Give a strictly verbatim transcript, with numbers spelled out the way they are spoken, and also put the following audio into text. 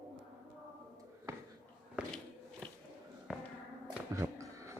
นะครับ